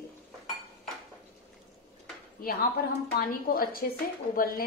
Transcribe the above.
यहाँ पर हम पानी को अच्छे से उबलने।